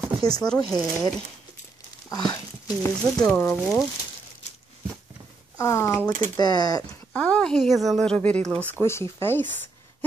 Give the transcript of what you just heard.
His little head. Oh, he is adorable. Oh, look at that. Oh, he has a little bitty little squishy face.